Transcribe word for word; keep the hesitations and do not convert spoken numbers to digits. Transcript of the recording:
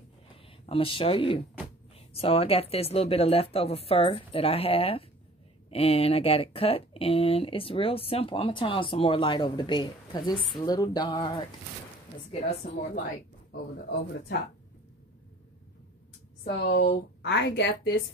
I'm gonna show you. So I got this little bit of leftover fur that I have, and I got it cut, and it's real simple. I'm gonna turn on some more light over the bed because it's a little dark. Let's get us some more light over the over the top. So I got this.